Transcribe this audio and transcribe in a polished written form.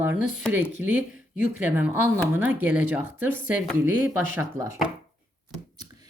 Sürekli yüklemem anlamına gelecektir sevgili Başaklar.